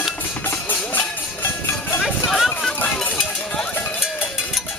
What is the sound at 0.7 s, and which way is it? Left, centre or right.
Music, left.